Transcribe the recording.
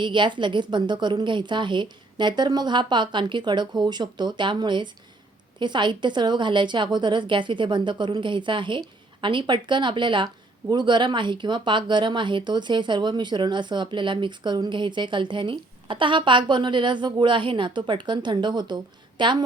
Gas लगेच बंद करून घ्यायचा आहे, नाहीतर मग हा पाक आणखी कडक होऊ शकतो. त्यामुळेच हे साहित्य सर्व घालायच्या अगोदरच गॅस इथे बंद करून घ्यायचा आहे. आणि पटकन आपल्याला गूळ गरम आहे किंवा पाक गरम आहे तोच हे सर्व मिश्रण असं आपल्याला मिक्स करून घ्यायचं आहे कलथ्यानी. आता हा पाक बनवलेला जो गूळ आहे ना तो पटकन थंड होतो, त्यामुळे.